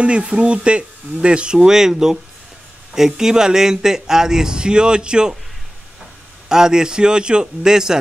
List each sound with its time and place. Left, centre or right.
0.0 s a man's voice: right
6.5 s a man's voice: centre